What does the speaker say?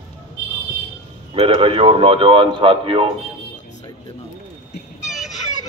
मेरे गयूर नौजवान साथियों।